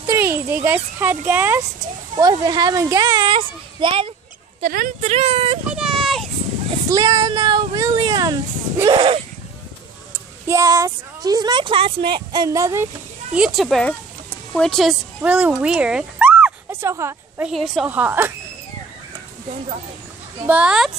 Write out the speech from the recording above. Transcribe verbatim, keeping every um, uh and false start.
Three. Do you guys had guessed? Well, if you haven't guessed, then hi guys, it's Liana Williams. Yes, she's my classmate, another YouTuber, which is really weird. Ah, it's so hot. Right here, so hot. Don't drop it. But.